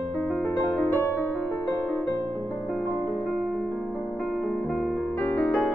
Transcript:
(no speech)